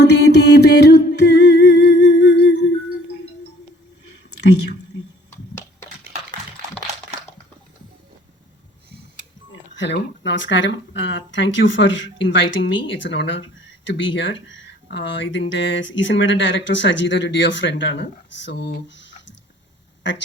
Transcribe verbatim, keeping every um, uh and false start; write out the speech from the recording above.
തീ പെരുത്ത്. Thank you. Hello, നമസ്കാരം. Thank you for inviting me. It's an honour to be here. ഇതിന്റെ ഈ സിനിമയുടെ ഡയറക്ടർ സജീദ് ഒരു ഡിയർ ഫ്രണ്ടാണ്. സോ.